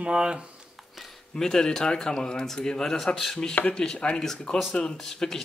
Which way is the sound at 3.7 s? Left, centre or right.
Centre.